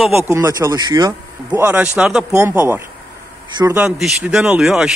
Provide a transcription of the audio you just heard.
Vakumla çalışıyor. Bu araçlarda pompa var. Şuradan dişliden alıyor.